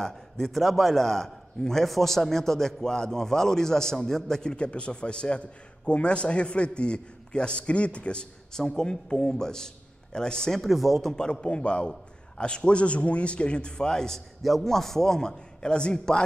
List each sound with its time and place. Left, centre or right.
0.0 s a man's voice: centre
10.6 s speech: centre
11.1 s a man's voice: centre